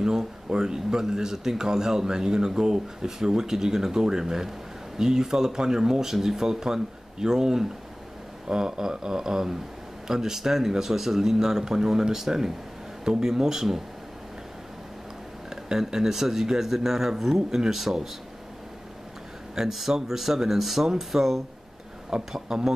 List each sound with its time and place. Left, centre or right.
0.0 s speech: right
15.5 s speech: centre
19.5 s speech: centre